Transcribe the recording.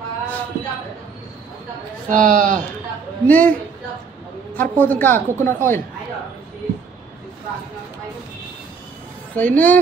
Sa ne 20 tyngka coconut oil. Sa ine.